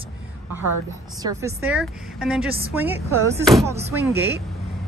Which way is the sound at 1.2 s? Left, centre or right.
Centre.